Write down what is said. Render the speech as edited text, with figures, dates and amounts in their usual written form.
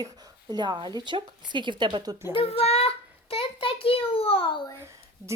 Лялечок. Скільки в тебе тут лялечок? Два. Це такі лоли.